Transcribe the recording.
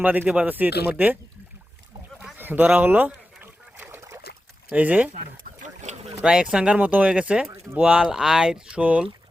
আমরা দেখতে পাচ্ছি ইতিমধ্যে ধরা হলো, এই যে প্রায় এক সাঙ্গার মতো হয়ে গেছে, বোয়াল, আইর, শোল।